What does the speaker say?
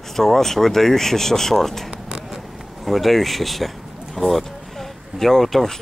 Что у вас выдающийся сорт. Выдающийся. Вот. Дело в том, что